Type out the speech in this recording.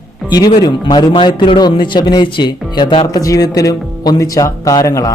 ഇരുവരും മരുമായത്തിലൂടെ ഒന്നിച്ചഭിനയിച്ച് യഥാർത്ഥ ജീവിതത്തിലും ഒന്നിച്ച താരങ്ങളാണ്.